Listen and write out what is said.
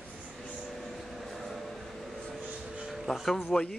Alors, comme vous voyez,